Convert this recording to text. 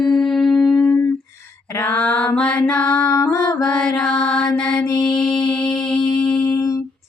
ರಾಮನಾಮ ವರಾನನೆ.